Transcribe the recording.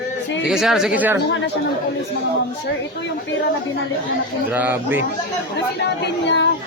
Sige, sir, sige, sir. Kinuha na siya ng pulis, mga ma'am sir. Ito yung pera na binalik niya na kinuha. Grabe. Na sinabi niya,